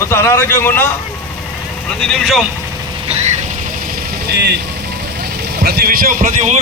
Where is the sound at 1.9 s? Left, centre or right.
Centre.